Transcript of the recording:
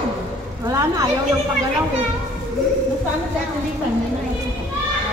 Wala na, ayaw ng paggalaw eh. Nasa ano si Ate Lisa? Hindi na nakita.